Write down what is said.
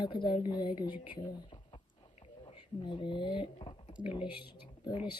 Ne kadar güzel gözüküyor. Şunları birleştirdik. Böyle.